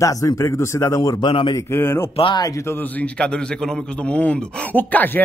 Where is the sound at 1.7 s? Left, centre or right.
Left.